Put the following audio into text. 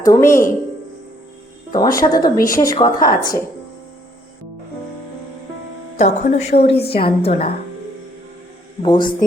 তোমার সাথে তো বিশেষ কথা আছে। তখনও সৌরিশ জানত না বসতে।